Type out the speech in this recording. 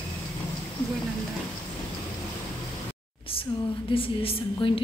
Boil under. So this is, I'm going to